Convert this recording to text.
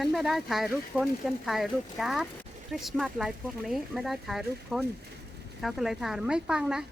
ฉันไม่ได้ถ่ายรูปคนฉันถ่ายรูปการ์ดคริสต์มาสอะไรพวกนี้ไม่ได้ถ่ายรูปคน เขาก็เลยถามไม่ฟังนะ